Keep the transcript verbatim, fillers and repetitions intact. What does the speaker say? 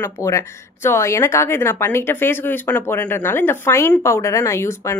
போகிறேன். ஸோ எனக்காக இது நான் பண்ணிக்கிட்டு ஃபேஸுக்கு யூஸ் பண்ண போகிறேன்றதுனால இந்த ஃபைன் பவுடரை நான் யூஸ் பண்ண.